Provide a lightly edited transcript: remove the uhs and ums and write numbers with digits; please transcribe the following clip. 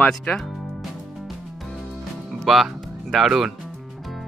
মাছটা বাহ দারুণ।